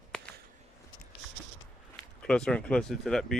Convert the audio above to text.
Closer and closer to that beach.